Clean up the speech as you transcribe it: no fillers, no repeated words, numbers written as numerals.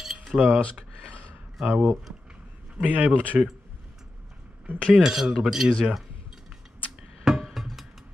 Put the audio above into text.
flask, I will be able to clean it a little bit easier.